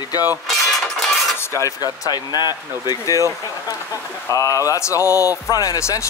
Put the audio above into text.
To go. Scotty forgot to tighten that, no big deal. That's the whole front end essentially.